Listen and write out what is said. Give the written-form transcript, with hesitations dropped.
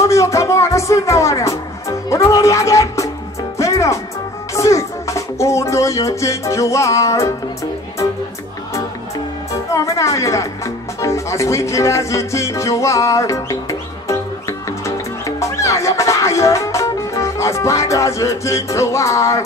Come on, sing that one here. You ready again? Take it up. Sing. Who do you think you are? No, I'm not hear that. As wicked as you think you are. Me not hear, me not hear. As bad as you think you are.